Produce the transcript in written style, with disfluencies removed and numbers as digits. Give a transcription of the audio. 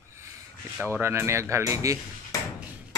Itaura na niya haligi.